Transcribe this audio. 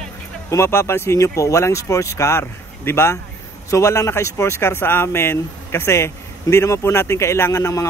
Kung mapapansin nyo po, walang sports car, di ba? So walang naka-sports car sa amin kasi hindi naman po natin kailangan ng mga